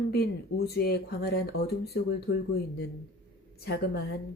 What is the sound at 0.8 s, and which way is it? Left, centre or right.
Speech, left.